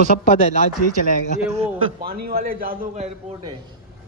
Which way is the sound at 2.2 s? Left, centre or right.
Right.